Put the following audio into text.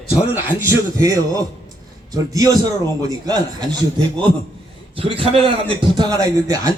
저는 안 주셔도 돼요. 저는 리허설하러 온 거니까 안 주셔도 되고. 우리 카메라 감독님 부탁 하나 있는데 안.